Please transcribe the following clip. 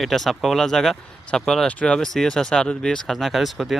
এটা সাবকাওয়ালা জায়গা, সাবকাওয়ালা রেজিস্ট্রি হবে, CS আছে, RS BS, খাজনা খারিজ খতিয়ান।